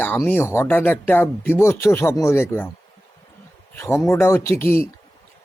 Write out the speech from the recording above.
আমি হঠাৎ একটা বীভৎস স্বপ্ন দেখলাম। স্বপ্নটা হচ্ছে কি,